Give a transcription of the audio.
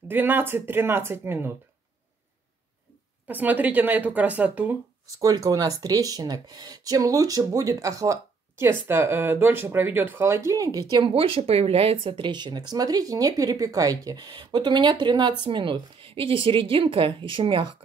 12-13 минут. Посмотрите на эту красоту, сколько у нас трещинок. Чем лучше будет тесто дольше проведет в холодильнике, тем больше появляется трещинок. Смотрите, не перепекайте. Вот у меня 13 минут. Видите, серединка еще мягкая.